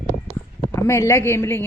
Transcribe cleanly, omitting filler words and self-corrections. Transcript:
അമ്മ എല്ലാ ഗെയിമിലും.